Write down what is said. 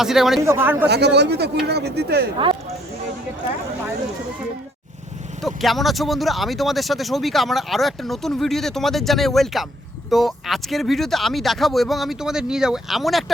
80 টাকা মানে বলবি তো 20 টাকা দিতে। তো কেমন আছো বন্ধুরা? আমি তোমাদের সাথে সৌভিকা, আমরা আরও একটা নতুন ভিডিওতে তোমাদের জানাই welcome. তো আজকের ভিডিওতে আমি দেখাবো এবং আমি তোমাদের নিয়ে যাবো এমন একটা